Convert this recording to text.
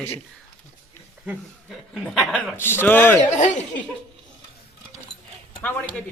સોય.